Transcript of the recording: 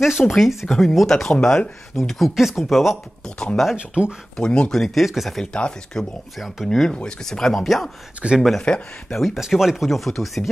Son prix, c'est quand même une montre à 30 balles. Donc du coup, qu'est-ce qu'on peut avoir pour 30 balles, surtout pour une montre connectée? Est-ce que ça fait le taf? Est-ce que bon, c'est un peu nul? Ou est-ce que c'est vraiment bien? Est-ce que c'est une bonne affaire? Ben oui, parce que voir les produits en photo, c'est bien.